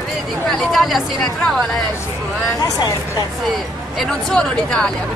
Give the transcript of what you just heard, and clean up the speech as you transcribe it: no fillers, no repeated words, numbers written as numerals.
Vedi, qua l'Italia si ritrova la Expo, eh? Deserta. Sì, e non solo l'Italia.